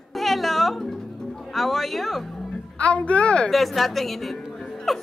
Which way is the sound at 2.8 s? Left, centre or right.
Left.